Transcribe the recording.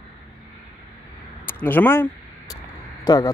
Нажимаем. Так,